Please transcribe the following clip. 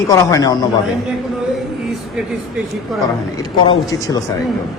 করা হয় না অন্যভাবে? এমনি কোনো স্প্রে টিস্প্রে করা হয় না। এটা করা উচিত ছিল স্যার একটু।